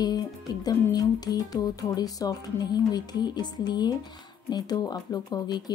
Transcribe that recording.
ये एकदम न्यू थी तो थोड़ी सॉफ्ट नहीं हुई थी इसलिए, नहीं तो आप लोग कहोगे कि।